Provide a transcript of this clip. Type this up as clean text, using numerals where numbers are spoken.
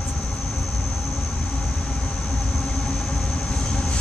(no speech)